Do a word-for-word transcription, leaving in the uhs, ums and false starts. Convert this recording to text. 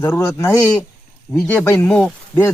જરૂરત નહીં. વિજયભાઈ ને હું બે.